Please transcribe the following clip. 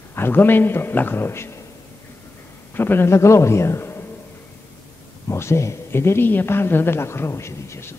Argomento: la croce. Proprio nella gloria Mosè ed Elia parlano della croce di Gesù.